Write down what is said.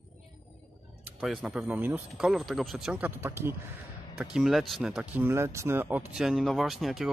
To jest na pewno minus. I kolor tego przedsionka to taki mleczny odcień, no właśnie jakiego